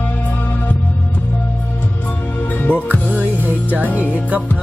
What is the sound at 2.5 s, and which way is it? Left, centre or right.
Music, left.